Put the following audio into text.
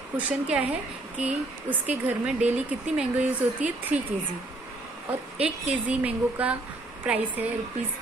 Question क्या है कि उसके घर में डेली कितनी मैंगो यूज होती है? 3 kg, और 1 kg mango का प्राइस है